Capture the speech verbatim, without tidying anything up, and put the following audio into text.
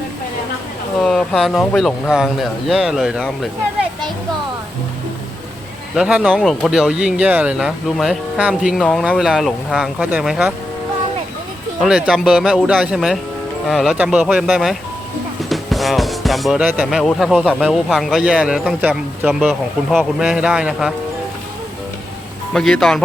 เออพาน้องไปหลงทางเนี่ย แย่เลยนะออมเล็ต เชเบตไปก่อน แล้วถ้าน้องหลงคนเดียวยิ่งแย่เลยนะ รู้ไหมห้ามทิ้งน้องนะ เวลาหลงทางเข้าใจไหมคะ ก็ออมเล็ตไม่ได้ทิ้ง ออมเล็ตจำเบอร์แม่อูได้ใช่ไหมอ่าแล้วจำเบอร์พ่อเอ็มได้ไหมอ้าวจำเบอร์ได้แต่แม่อูถ้าโทรศัพท์แม่อูพังก็แย่เลยนะต้องจำจำเบอร์ของคุณพ่อคุณแม่ให้ได้นะคะ เมื่อกี้ตอน